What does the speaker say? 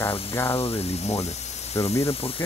Cargado de limones. Pero miren por qué.